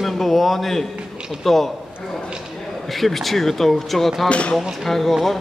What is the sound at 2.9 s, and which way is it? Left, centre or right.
A woman's voice, centre.